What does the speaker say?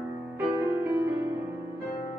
(no speech)